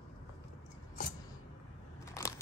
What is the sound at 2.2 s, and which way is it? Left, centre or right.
Crackle, centre.